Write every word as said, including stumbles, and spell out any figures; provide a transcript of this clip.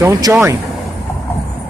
Don't join.